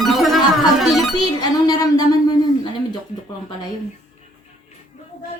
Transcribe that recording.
How do you feel? Anong naramdaman mo nun? Alam mo, joke-joke lang pala yun.